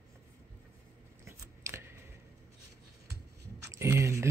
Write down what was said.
And